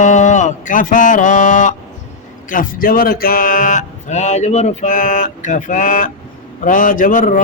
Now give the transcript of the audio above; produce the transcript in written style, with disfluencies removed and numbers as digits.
কাফারা, কাফ জবর কা, ফা জবর ফা, কাফা, রা জবর।